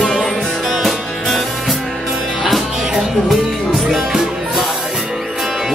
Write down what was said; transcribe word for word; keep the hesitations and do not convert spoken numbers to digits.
I had wings that couldn't fly.